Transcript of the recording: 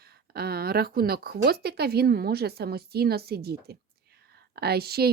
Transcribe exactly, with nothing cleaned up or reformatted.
Рахунок хвостика він може самостійно сидіти. Ще